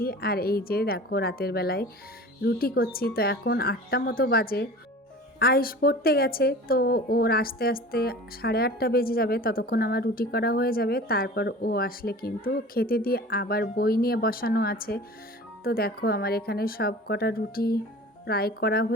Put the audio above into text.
আর এই যে দেখো রাতের বেলায় রুটি করছি। তো এখন 8টা মতো বাজে। আয়ুষ পড়তে গেছে, তো ওর আসতে আসতে 8:30 বেজে যাবে, ততক্ষণ আমার রুটি করা হয়ে যাবে। তারপর ও আসলে কিন্তু খেতে দিয়ে আবার বই নিয়ে বসানো আছে। তো দেখো আমার এখানে সব কটা রুটি প্রায় করা হয়ে।